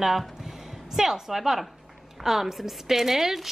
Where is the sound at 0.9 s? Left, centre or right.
Centre.